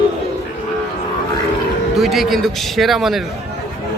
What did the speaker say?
দুইটি কিন্তু সেরা মানের।